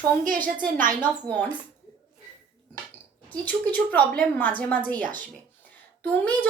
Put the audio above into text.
সঙ্গে এসেছে nine of wands. কিছু কিছু প্রবলেম মাঝে মাঝেই আসবে। তুমি।